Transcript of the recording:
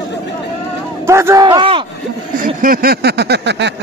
Pato!